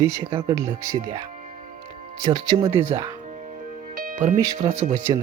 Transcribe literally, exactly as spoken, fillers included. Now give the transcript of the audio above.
उपदेशकाकडे लक्ष द्या, चर्चमध्ये जा, परमेश्वराचं वचन.